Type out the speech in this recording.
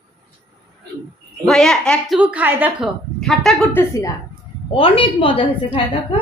ভাইয়া এক চুমুক খায় দেখো, ঠাট্টা করতেছি না, অনেক মজা হয়েছে, খায় দেখো।